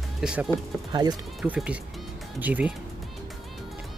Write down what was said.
It support highest 250 GB.